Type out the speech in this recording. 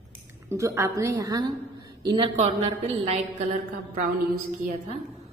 जो आपने यहाँ इनर कॉर्नर पे लाइट कलर का ब्राउन यूज किया था।